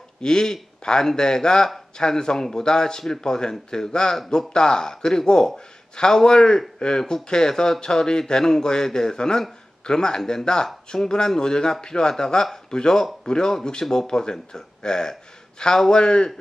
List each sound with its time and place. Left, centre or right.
0.2 s speech: centre